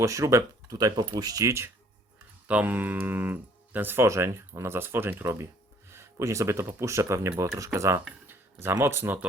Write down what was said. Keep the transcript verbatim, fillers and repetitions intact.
Śrubę tutaj popuścić. Tą, ten sworzeń, ona za sworzeń tu robi. Później sobie to popuszczę pewnie, bo troszkę za, za mocno to.